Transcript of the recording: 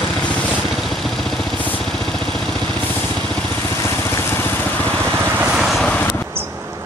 (no speech)